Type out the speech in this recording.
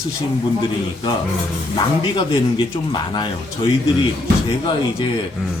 쓰신 분들이니까 낭비가 되는 게 좀 많아요. 저희들이 제가 이제.